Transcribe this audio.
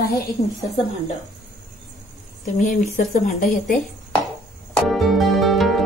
आहे एक मिक्सरचं भांडं, तर मी हे मिक्सरचं भांडं घेते.